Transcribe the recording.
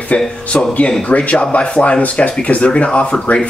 Fit. So again, great job by Flyonthis, guys, because they're going to offer great